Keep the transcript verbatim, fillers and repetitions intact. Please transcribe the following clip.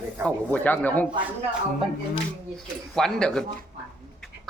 เฮาก็บ่จักแล้ว ฝันเราเอามันจะมันมีติ ฝันเดี๋ยวก็ ฝัน